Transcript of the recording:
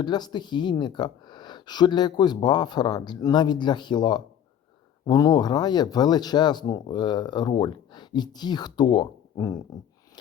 Для стихійника, що для якогось бафера, навіть для хіла. Воно грає величезну роль. І ті, хто